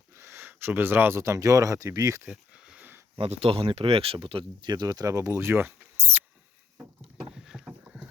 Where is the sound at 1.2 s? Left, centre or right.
Right.